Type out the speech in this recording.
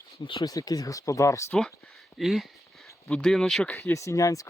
Тут щось якесь господарство і будиночок Ясінянського.